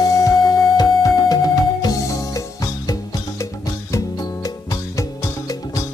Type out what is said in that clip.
(no speech)